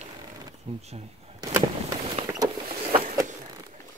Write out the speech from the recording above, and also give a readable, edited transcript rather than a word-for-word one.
Sunshine.